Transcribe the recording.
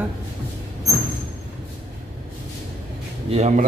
ये हमारा।